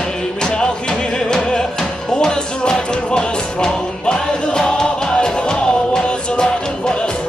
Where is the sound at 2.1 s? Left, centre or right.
Left.